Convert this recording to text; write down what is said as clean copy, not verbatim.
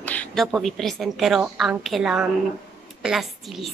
Dopo vi presenterò anche la stilista.